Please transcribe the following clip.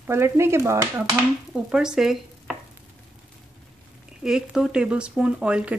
पलटने के बाद अब हम ऊपर से 1-2 टेबलस्पून ऑयल के।